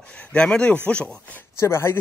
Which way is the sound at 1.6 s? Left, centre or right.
Left.